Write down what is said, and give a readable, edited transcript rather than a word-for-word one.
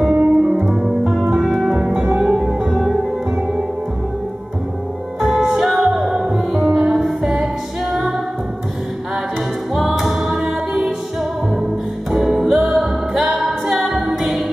Show me affection. I just wanna be sure you look up to me.